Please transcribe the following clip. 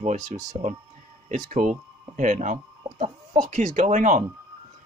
Voice to his son. It's cool. We're here now. What the fuck is going on?